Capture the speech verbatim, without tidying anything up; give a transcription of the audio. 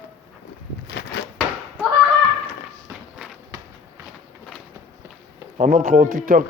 Ama koltukta.